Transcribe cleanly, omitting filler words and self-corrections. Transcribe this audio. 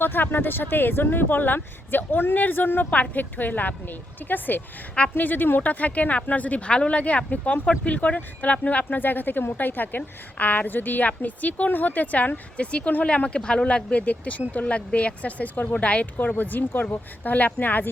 কথা আপনাদের সাথে এজন্যই বললাম যে অন্যের জন্য পারফেক্ট হয়ে লাভ নেই, ঠিক আছে? আপনি যদি মোটা থাকেন, আপনার যদি ভালো লাগে, আপনি কমফর্ট ফিল করেন, তাহলে আপনি আপনার জায়গা থেকে মোটাই থাকেন। আর যদি আপনি চিকন হতে চান, যে চিকন হলে আমাকে ভালো লাগবে, দেখতে সুন্দর লাগবে, এক্সারসাইজ করব, ডায়েট করব, জিম করব, তাহলে আপনি আজই।